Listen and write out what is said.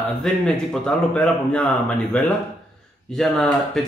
Δεν είναι τίποτα άλλο πέρα από μια μανιβέλα για να